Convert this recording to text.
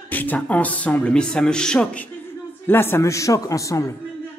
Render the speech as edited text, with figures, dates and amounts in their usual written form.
Putain, ensemble, mais ça me choque. Là, ça me choque, ensemble.